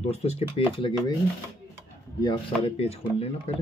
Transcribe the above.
दोस्तों इसके पेच लगे हुए हैं, ये आप सारे पेच खोल लेना पहले।